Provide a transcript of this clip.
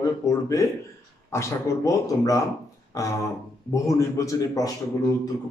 পড়বে। আশা করব তোমরা বহু নির্বাচনী প্রশ্নগুলোর উত্তর খুব